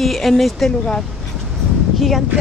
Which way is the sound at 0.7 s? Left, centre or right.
Centre.